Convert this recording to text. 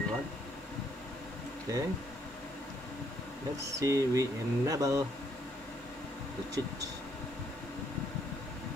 One. Okay, let's see, we enable the cheat.